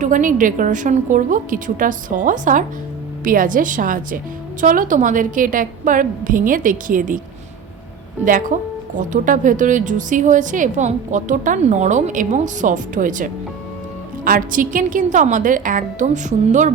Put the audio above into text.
একটুখানি ডেকোরেশন করব কিছুটা সস আর পেঁয়াজের সাহায্যে। চলো তোমাদেরকে এটা একবার ভেঙে দেখিয়ে দিই। দেখো কতটা ভেতরে জুসি হয়েছে এবং কতটা নরম এবং সফট হয়েছে। আর চিকেন কিন্তু আমাদের একদম সুন্দর।